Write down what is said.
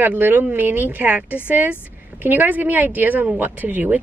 Got little mini cactuses. Can you guys give me ideas on what to do with